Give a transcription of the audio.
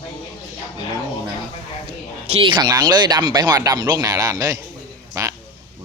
ขี่ข้างหลังเลยดำไปหอดดำลงหน้าร้านเลย มา